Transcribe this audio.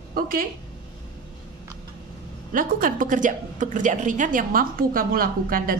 Oke. Lakukan pekerjaan ringan yang mampu kamu lakukan dan